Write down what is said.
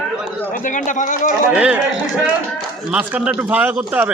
মাঝখানটা একটু ফাঁকা করতে হবে।